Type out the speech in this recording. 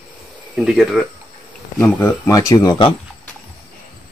Indicator നമുക്ക് match ചെയ്ത് നോക്കാം.